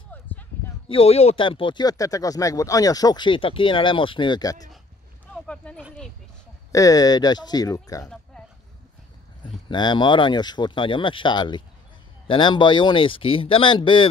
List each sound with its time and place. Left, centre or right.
0.1 s a sound: centre
0.8 s speech: left
5.3 s speech: centre
6.7 s speech: centre
9.7 s speech: centre